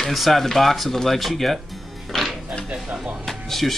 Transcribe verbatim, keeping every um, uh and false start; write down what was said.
Inside the box of the legs you get. It's your